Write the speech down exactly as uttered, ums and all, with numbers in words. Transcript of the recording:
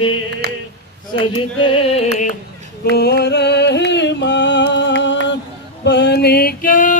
सजदे को रहमान बनी क्या।